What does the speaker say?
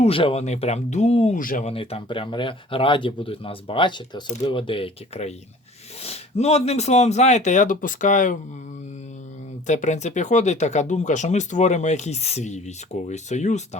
Дуже вони там прям раді будуть нас бачити, особливо деякі країни. Ну, одним словом, знаєте, я допускаю, це, в принципі, ходить така думка, що ми створимо якийсь свій військовий союз там.